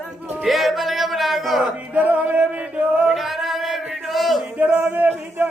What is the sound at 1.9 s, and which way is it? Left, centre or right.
Music, right.